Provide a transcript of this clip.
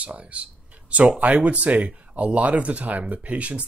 So I would say a lot of the time, the patients